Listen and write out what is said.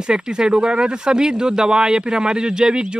insecticide वगैरह रहते हैं, सभी जो दवा या फिर हमारे जो जैविक जो